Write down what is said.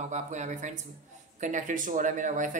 होगा आपको यहाँ पे friends connected show हो रहा है मेरा वाईफाई।